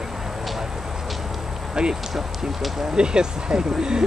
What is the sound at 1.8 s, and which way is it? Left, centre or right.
Speech, right.